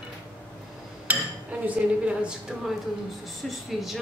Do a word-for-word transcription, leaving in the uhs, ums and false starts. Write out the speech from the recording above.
Ben üzerine birazcık da maydanozla süsleyeceğim.